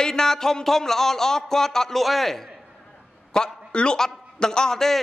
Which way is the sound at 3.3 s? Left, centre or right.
Left.